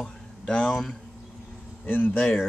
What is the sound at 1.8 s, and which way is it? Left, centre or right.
Speech, left.